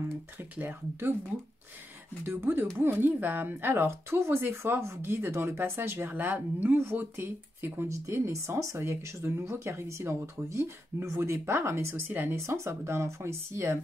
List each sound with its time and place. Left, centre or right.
0.4 s speech: right
2.2 s speech: right
12.4 s speech: right